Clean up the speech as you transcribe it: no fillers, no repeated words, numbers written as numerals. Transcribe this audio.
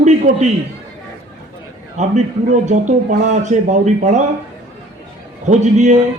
20 কোটি আপনি পুরো যত পাড়া আছে বাউরি পাড়া খোঁজ নিয়ে।